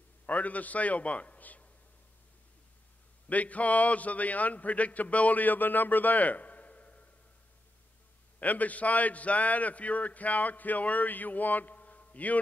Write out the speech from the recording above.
Or to the sale barns because of the unpredictability of the number there. And besides that, if you're a cow killer, you want